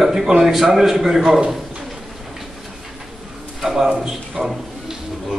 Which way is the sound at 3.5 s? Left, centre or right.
Centre.